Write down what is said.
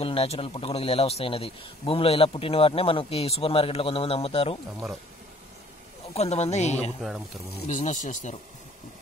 Natural పుట్టగొడుగులు ఎలా వస్తాయన్నది. భూమిలో ఎలా పుట్టిన వాటినే మనకి సూపర్ మార్కెట్లో కొంతమంది అమ్ముతారు, అమ్మరు, కొంతమంది బిజినెస్ చేస్తారు.